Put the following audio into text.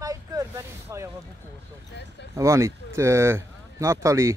Van itt Natali.